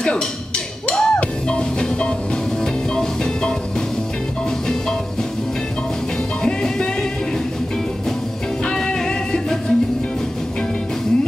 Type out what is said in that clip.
Go. Hey babe, I ain't asking much of you.